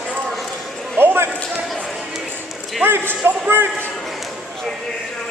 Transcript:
Hold it. Reach, double reach.